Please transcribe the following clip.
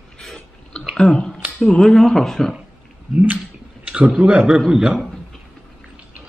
哎呦，这个鹅真好吃。嗯，和猪肝味儿不一样。